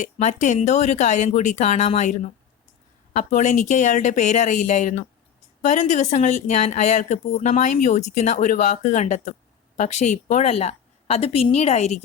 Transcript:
മറ്റെന്തോ ഒരു കാര്യം കൂടി കാണാമായിരുന്നു. അപ്പോൾ എനിക്ക് അയാളുടെ പേരറിയില്ലായിരുന്നു. വരും ദിവസങ്ങളിൽ ഞാൻ അയാൾക്ക് പൂർണ്ണമായും യോജിക്കുന്ന ഒരു വാക്ക് കണ്ടെത്തും. പക്ഷേ ഇപ്പോഴല്ല, അത് പിന്നീടായിരിക്കും.